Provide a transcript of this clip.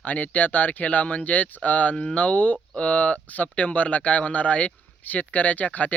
आणि त्या तारखेला म्हणजेच 9 सप्टेंबरला काय होणार आहे, शेतकऱ्याच्या खात्या.